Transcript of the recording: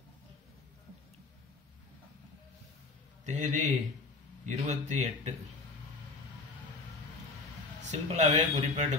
தேதி 28. சிம்பிளாகவே குறிப்பேடு.